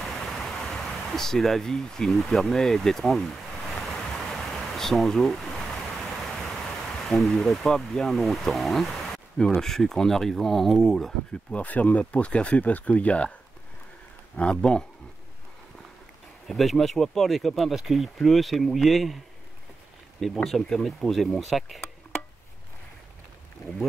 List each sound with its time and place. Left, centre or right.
0.0 s speech: centre
3.8 s a sound: centre
9.6 s speech: centre
11.5 s speech: left
14.3 s speech: centre
16.4 s speech: centre
20.4 s speech: centre